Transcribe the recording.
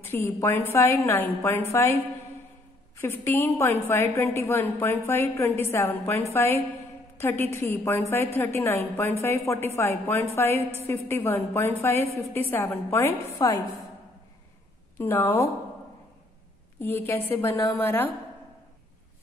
3.5, 9.5, 15.5, 21.5, 27.5, 33.5, 39.5, 45.5, 51.5, 57.5। Now ये कैसे बना हमारा?